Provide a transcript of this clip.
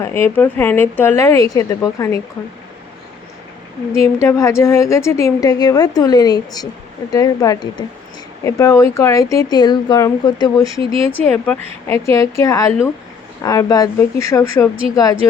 এরপর ফ্যানের তলায় রেখে দেবো খানিকক্ষণ। ডিমটা ভাজা হয়ে গেছে, ডিমটাকে এবার তুলে নিচ্ছি এটা বাটিতে। এরপর ওই কড়াইতেই তেল গরম করতে বসিয়ে দিয়েছি। এরপর একে একে আলু আর বাদবাকি সব সবজি, গাজর।